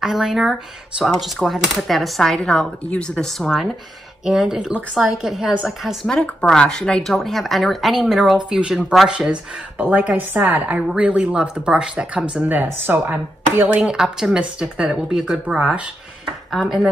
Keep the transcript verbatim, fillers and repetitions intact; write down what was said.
Eyeliner. So I'll just go ahead and put that aside and I'll use this one. And it looks like it has a cosmetic brush, and I don't have any, any Mineral Fusion brushes, but like I said, I really love the brush that comes in this. So I'm feeling optimistic that it will be a good brush. Um, and then